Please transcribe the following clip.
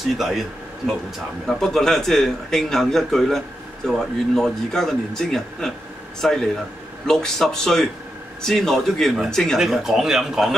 師弟，咁啊好慘嘅。嗱，不過咧，即係慶幸一句咧，就話原來而家嘅年青人犀利啦，60歲之內都叫年青人呢個嘅。講就咁講。